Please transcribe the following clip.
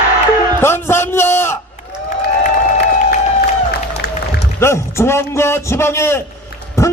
감사합니다. 네, 중앙과 지방의.